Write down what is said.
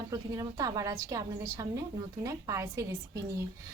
প্রতিদিনের মতো আবার আজকে আপনাদের সামনে নতুন এক পায়েসের রেসিপি নিয়ে।